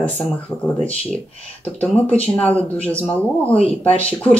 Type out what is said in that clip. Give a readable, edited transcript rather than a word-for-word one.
самих викладачів. Тобто ми починали дуже з малого, і перші курси.